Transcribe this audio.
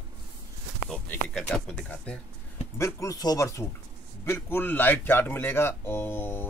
तो एक एक करके आपको दिखाते हैं। बिल्कुल सोबर सूट, बिल्कुल लाइट चार्ट मिलेगा और।